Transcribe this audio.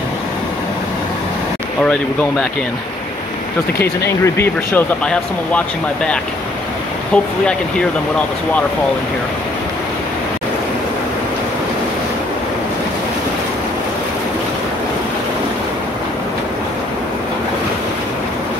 Alrighty, we're going back in. Just in case an angry beaver shows up, I have someone watching my back. Hopefully I can hear them with all this waterfall in here.